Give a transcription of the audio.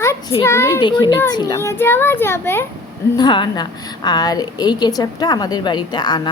সেইগুলোই দেখে নিচ্ছিলাম। নিয়ে যাওয়া যাবে? না না, আর এই কেচাপটা আমাদের বাড়িতে আনা।